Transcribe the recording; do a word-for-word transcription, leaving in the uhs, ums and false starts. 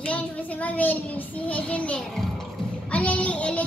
Gente, você vai ver, ele se regenera. Olha ali, ele.